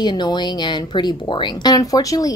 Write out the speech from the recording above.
Annoying and pretty boring. And unfortunately,